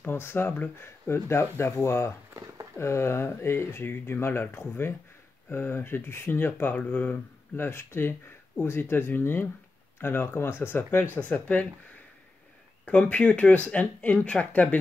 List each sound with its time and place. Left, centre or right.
0.0 s speech: left
7.5 s speech: left
11.1 s speech: left
12.8 s speech: left